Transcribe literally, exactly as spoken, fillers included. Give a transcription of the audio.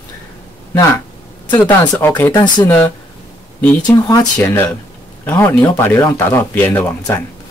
那这个当然是 OK，但是呢，你已经花钱了，然后你又把流量导到别人的网站。